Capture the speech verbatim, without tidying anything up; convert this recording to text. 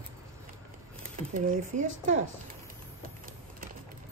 Pero de fiestas.